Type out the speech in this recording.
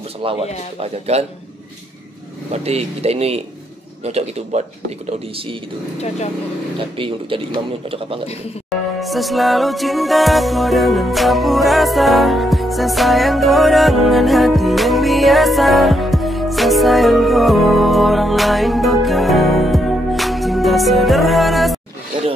Berselawat gitu aja kan. Berarti kita ini cocok gitu buat ikut audisi gitu. Cocok. Tapi untuk jadi imamnya cocok apa enggak gitu? Saya selalu cinta kau dengan sapu rasa. Saya sayang kau dengan hati yang biasa. Saya sayang kau orang lain bukan. Cinta sederhana. Aduh.